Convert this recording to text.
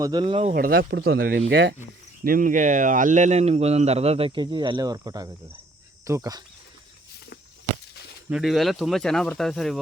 ಮೊದಲು ನಾವು ಹೊಡೆದಾಕ್ಬಿಡ್ತು ಅಂದರೆ ನಿಮಗೆ ಅಲ್ಲೇ ನಿಮ್ಗೆ ಒಂದೊಂದು ಅರ್ಧ ಅರ್ಧ ಕೆಜಿ ಅಲ್ಲೇ ವರ್ಕೌಟ್ ಆಗುತ್ತದೆ ತೂಕ. ನೋಡಿ, ಇವೆಲ್ಲ ತುಂಬ ಚೆನ್ನಾಗಿ ಬರ್ತವೆ ಸರ್ ಇವು.